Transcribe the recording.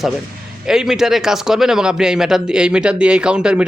এই মিটারে কাজ করবেন এবং আপনি এই মিটার দিয়ে এই কাউন্টার মিটার।